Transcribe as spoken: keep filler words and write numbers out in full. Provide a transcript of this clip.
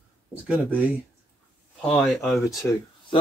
It's going to be pi over two.